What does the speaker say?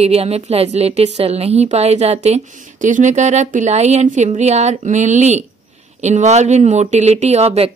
में flagellated cell नहीं पाए जाते। तो इसमें कह रहा है pili and fimbriae are mainly involve in motility of।